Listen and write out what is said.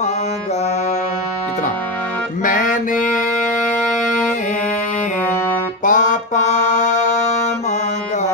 गा, इतना। मैंने पापा।